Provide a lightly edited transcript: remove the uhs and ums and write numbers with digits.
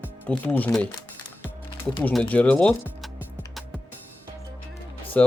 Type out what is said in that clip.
Потужне джерело. Все.